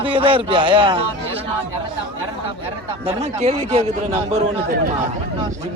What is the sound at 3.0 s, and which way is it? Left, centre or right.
Speech, centre.